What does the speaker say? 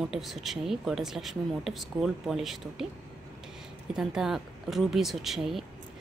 Motifs వచ్చాయి, goddess Lakshmi motifs gold polish తోటి. ఇదంతా రూబీస్ వచ్చాయి.